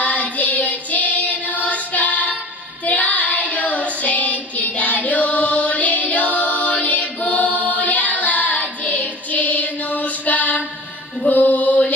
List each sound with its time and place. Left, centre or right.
0.0 s child singing: left
11.2 s mantra: left